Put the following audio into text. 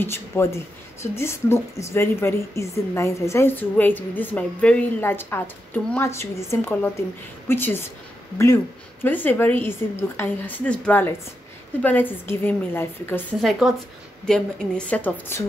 Body. So this look is very, very easy, nice. I decided to wear it with this my very large hat to match with the same color theme, which is blue. But this is a very easy look, and you can see this bralette. This bralette is giving me life because since I got them in a set of two.